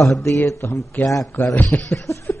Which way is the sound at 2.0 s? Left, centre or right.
Left.